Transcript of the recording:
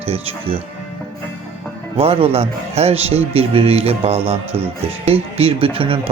Çıkıyor. Var olan her şey birbiriyle bağlantılıdır. Bir bütünün.